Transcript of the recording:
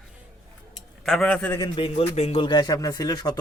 তারপর আছে দেখেন বেঙ্গল গ্যাস আপনার ছিল।